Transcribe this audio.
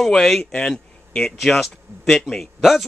Way, and it just bit me. That's